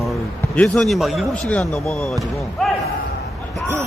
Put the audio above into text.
예선이 막 7시간 넘어가가지고.